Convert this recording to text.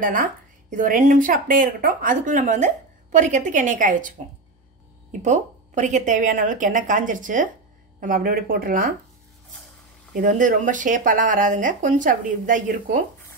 இது ஒரு 2 நிமிஷம் அப்படியே இருக்கட்டும். அதுக்குள்ளே நம்ம வந்து பொரிக்கிறதுக்கு எண்ணெய் காய வச்சுப்போம். இப்போது பொரிக்க தேவையான அளவுக்கு எண்ணெய் காஞ்சிருச்சு. நம்ம அப்படி அப்படி போட்டுடலாம். இது வந்து ரொம்ப ஷேப்பாலாம் வராதுங்க, கொஞ்சம் அப்படி இப்படி தான் இருக்கும்.